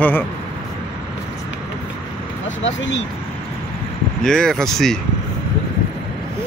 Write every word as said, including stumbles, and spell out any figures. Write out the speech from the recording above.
Mas Vasily. Yeah, Khasi.